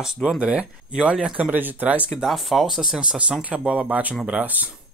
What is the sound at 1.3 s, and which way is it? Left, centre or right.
Speech, right.